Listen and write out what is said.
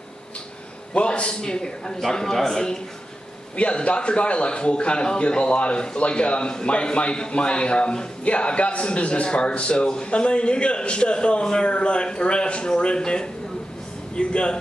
Well, I'm just new here. I'm just Dr. new on the Dialect. scene. Yeah, the Dr. Dialect will kind of give a lot of, like, yeah, I've got some business cards, so. I mean, you got stuff on there like the Rational Redneck. You got.